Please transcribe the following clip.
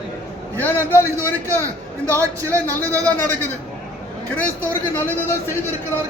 ஏனென்றால் இதுவரைக்கும் இந்த ஆட்சியில நல்லதே தான் நடக்குது. கிறிஸ்தவருக்கு நல்லதை தான் செய்திருக்கிறார்கள்.